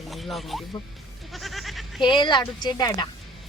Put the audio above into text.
व्लॉगमध्ये बघ. हे लाडूचे डॅडा.